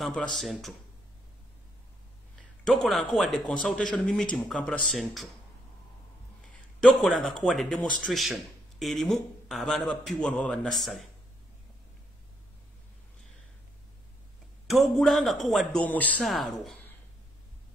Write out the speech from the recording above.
Kampala Central. Tokolangako wadde consultation meeting mu Kampala Central. Tokolangako wadde demonstration erimu abaana ba P1 oba bannassale. Togulangako wadde omusaalo.